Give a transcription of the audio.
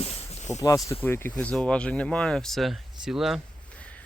По пластику якихось зауважень немає, все ціле.